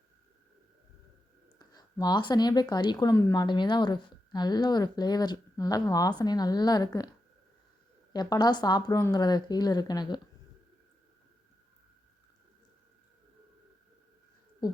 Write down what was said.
வாசனையே அப்படியே கறி குழம்பு மாட்டமே தான் ஒரு நல்ல ஒரு ஃப்ளேவர், நல்லா வாசனையே நல்லா இருக்குது. எப்படா சாப்பிடுவோங்கிறத ஃபீல் இருக்குது எனக்கு.